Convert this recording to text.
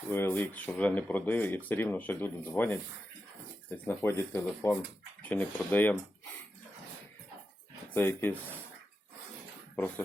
OLX, що вже не продаю, і все рівно, що люди дзвонять, десь знаходять телефон, чи не продаємо. Це якийсь просто.